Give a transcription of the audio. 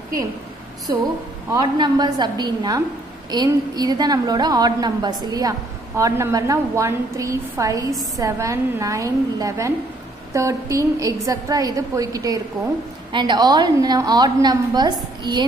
Okay, so odd numbers அப்படின்னா இதுதான் நம்மளோட ஆட் நம்பர்ஸ் இல்லையா? ஆட் நம்பர்னா 1, 3, 5, 7, 9, 11, 13 எக்ஸாக்டாக இது போய்கிட்டே இருக்கும். And all odd numbers.